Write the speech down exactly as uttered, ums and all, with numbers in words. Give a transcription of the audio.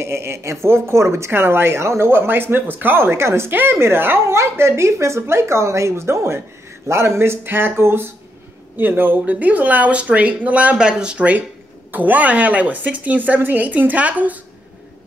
And, and fourth quarter was kind of like, I don't know what Mike Smith was calling. It kind of scared me. There. I don't like that defensive play calling that he was doing. A lot of missed tackles. You know, the defensive line was straight and the linebackers were straight. Kawhi had like, what, sixteen, seventeen, eighteen tackles?